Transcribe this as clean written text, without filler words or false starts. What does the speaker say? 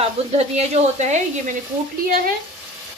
साबुत धनिया जो होता है ये मैंने कूट लिया है।